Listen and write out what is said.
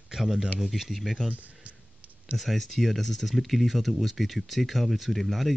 Kann man da wirklich nicht meckern. Das heißt hier, das ist das mitgelieferte USB Typ C Kabel zu dem Ladegerät.